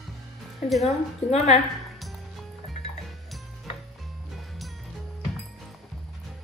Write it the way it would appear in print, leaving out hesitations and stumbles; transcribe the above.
Ăn trứng không? Trứng ngon mà.